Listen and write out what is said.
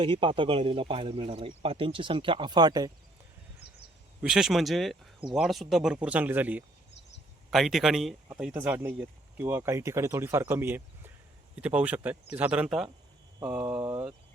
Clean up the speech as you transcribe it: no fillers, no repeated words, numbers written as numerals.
ही पाता गळलेला पाहायला मिळणार नाही. पात्यांची संख्या अफाट आहे. विशेष म्हणजे वाढसुद्धा भरपूर चांगली झाली आहे. काही ठिकाणी आता इथं झाड नाही आहेत किंवा काही ठिकाणी थोडीफार कमी आहे. इथे पाहू शकताय की साधारणतः.